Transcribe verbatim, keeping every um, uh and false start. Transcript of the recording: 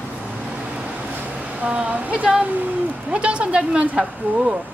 어, 회전, 회전 손잡이만 잡고.